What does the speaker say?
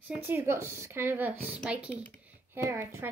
Since he's got kind of a spiky hair, I try